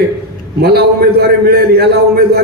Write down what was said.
मला उमेदवारी मिळेल, याला उमेदवारी.